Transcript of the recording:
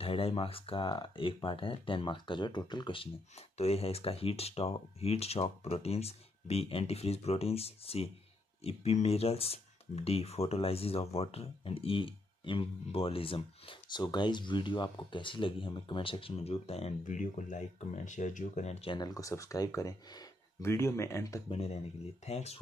2.5 marks का एक part है, 10 मार्क्स का जो है टोटल क्वेश्चन है। तो ये है इसका heat shock proteins, B antifreeze proteins, C epimerals, D photolysis of water and E embolism. So guys, video आपको कैसी लगी हमें कमेंट सेक्शन में जरूर बताएं एंड वीडियो को like comment share जरूर करें एंड चैनल को सब्सक्राइब करें। वीडियो में एंड तक बने रहने के लिए thanks.